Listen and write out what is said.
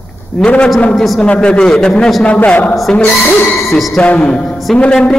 నిర్వచనం తీసుకున్నట్లయితే definition of the single entry system. Single entry.